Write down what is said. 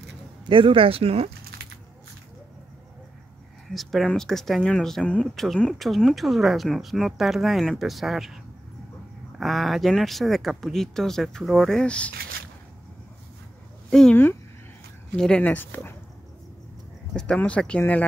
De durazno. Esperemos que este año nos dé muchos, muchos, muchos duraznos. No tarda en empezar a llenarse de capullitos, de flores. Y miren esto. Estamos aquí en el